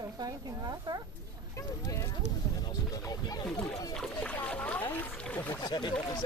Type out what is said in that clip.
Veilig in het water. En als het dan nog niet.